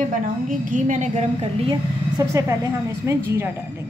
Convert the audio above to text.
बनाऊंगी। घी मैंने गरम कर लिया। सबसे पहले हम इसमें जीरा डालेंगे।